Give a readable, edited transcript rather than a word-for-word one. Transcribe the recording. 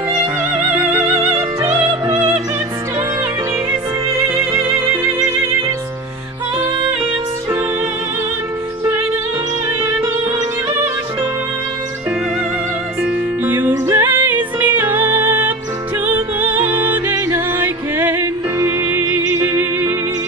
Me up to walk on stormy seas. I am strong when I am on your shoulders. You raise me up to more than I can be.